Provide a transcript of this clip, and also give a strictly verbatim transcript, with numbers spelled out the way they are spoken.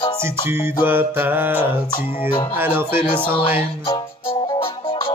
Si tu dois partir, alors fais-le sans haine.